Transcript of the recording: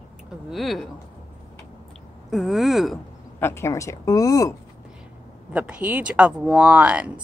Ooh. Ooh. Oh, camera's here. Ooh. The Page of Wands.